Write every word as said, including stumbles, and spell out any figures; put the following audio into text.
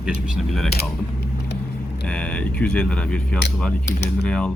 Geçmişini bilerek aldım. Ee, iki yüz elli lira bir fiyatı var. iki yüz elli liraya aldım.